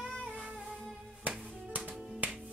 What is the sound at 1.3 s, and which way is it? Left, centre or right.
Music, right.